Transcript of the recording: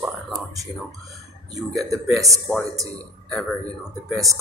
Bar and Lounge. You know, you get the best quality ever, you know, the best.